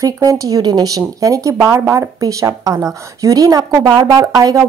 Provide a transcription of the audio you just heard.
Frequent urination यानी कि बार बार पेशाब आना, यूरिन आपको बार बार आएगा।